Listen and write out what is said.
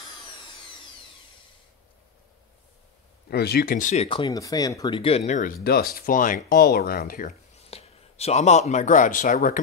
As you can see, it cleaned the fan pretty good, and there is dust flying all around here. So I'm out in my garage, so I recommend.